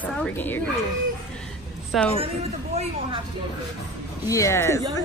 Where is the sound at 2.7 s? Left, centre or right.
Right.